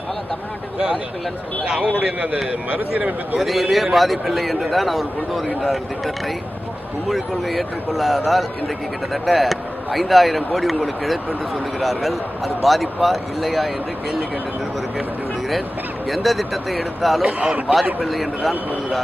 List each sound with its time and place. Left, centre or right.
2.5 s speech: right
3.3 s speech: centre
7.1 s speech: centre
16.0 s speech: centre
17.2 s a man's voice: centre
18.0 s speech: centre